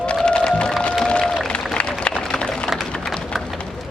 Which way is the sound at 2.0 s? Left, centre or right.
Left.